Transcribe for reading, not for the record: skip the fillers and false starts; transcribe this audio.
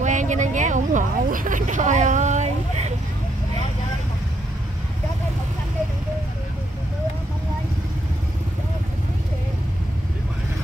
Quen cho nên ghé ủng hộ. Trời ơi.